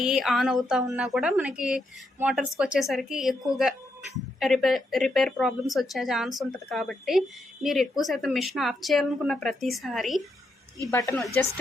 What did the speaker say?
On అవుతూ ఉన్నా కూడా మనకి మోటార్స్కి వచ్చేసరికి ఎక్కువగా రిపేర్ ప్రాబ్లమ్స్ వచ్చే ఛాన్స్ ఉంటుంది. కాబట్టి మీరు ఎక్కువ శాతం మిషన్ ఆఫ్ చేయాలనుకున్న ప్రతిసారి ఈ బటన్ జస్ట్.